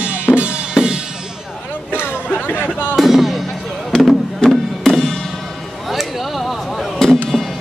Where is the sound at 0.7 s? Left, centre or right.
Centre.